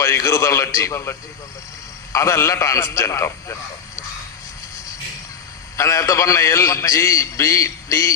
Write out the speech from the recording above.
വൈകൃതമുള്ള team, അതല്ല transgender. ഞാൻ നേരത്തെ പറഞ്ഞ LGBT.